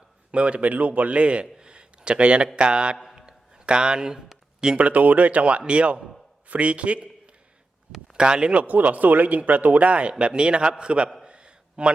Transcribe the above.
ไม่ว่าจะเป็นลูกวอลเล่ จักรยานอากาศ การยิงประตูด้วยจังหวะเดียว ฟรีคิก การเลี้ยงหลบคู่ต่อสู้แล้วยิงประตูได้แบบนี้นะครับ คือแบบ มัน